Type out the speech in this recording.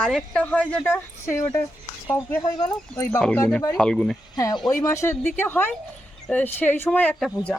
আরেকটা হয় যেটা, সেই ওটা কবে হয় বলো? ওই বাবুকাদের বাড়ি, ফাল্গুনে। হ্যাঁ, ওই মাসের দিকে হয়, সেই সময় একটা পূজা।